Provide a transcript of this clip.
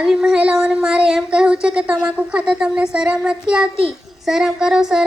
આવી મહિલાઓને મારે એમ કહેવું છે કે તમાકુ ખાતા તમને શરમ નથી આવતી? શરમ કરો, શરમ.